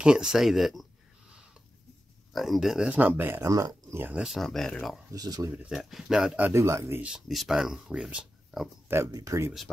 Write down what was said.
Can't say that. That's not bad. I'm not, yeah, that's not bad at all. Let's just leave it at that. Now, I do like these spine ribs. That would be pretty with spine.